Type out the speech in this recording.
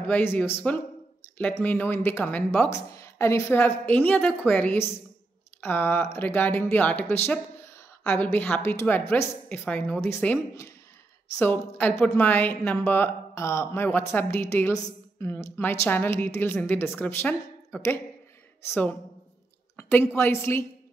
Advice useful? Let me know in the comment box. And if you have any other queries regarding the articleship, I will be happy to address if I know the same. So I'll put my number, my WhatsApp details, my channel details in the description. Okay. So think wisely.